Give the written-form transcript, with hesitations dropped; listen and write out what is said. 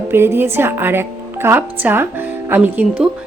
পেরে দিয়েছে, আর এক কাপ চা আমি কিন্তু